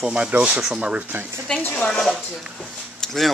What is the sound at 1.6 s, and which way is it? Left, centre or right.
Speech, left.